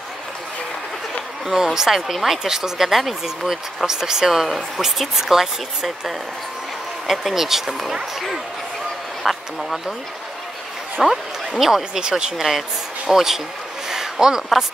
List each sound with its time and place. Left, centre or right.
1.4 s speech: centre
4.5 s speech: centre
4.8 s speech: centre
11.0 s speech: centre
12.0 s speech: centre
12.4 s speech: centre